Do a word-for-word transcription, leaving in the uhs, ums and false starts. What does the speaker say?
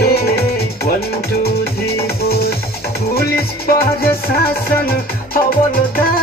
One two three four. Police प्रशासन हवलदार।